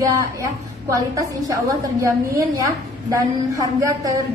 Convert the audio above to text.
Ya. Kualitas insya Allah terjamin ya, dan harga.